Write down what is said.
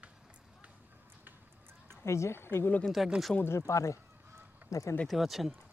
এই যে এগুলো কিন্তু একদম সমুদ্রের পাড়ে, দেখেন, দেখতে পাচ্ছেন।